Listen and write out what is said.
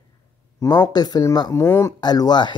موقف المأموم الواحد.